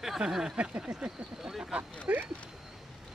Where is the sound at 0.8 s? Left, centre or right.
Right.